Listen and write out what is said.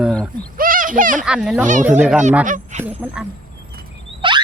อ เลขมันอั้นน่ะเนาะ โอ้ ถือเลขอั้นเนาะ เลขมันอั้น